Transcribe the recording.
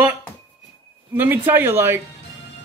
But let me tell you, like,